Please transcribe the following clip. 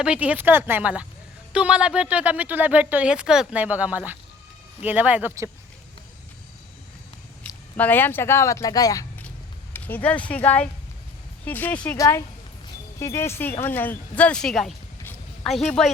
भेटी हेच कळत नाही मला. तू मला भेटतोय का मी तुला भेटतोय हेच कळत नाही बघा मला. गेलं बाय गपचिप. बघा, हे आमच्या गावातला गाया. ही जर्सी गाय, ही देशी गाय, ही देशी म्हणजे जर्सी गाय आणि ही बैल.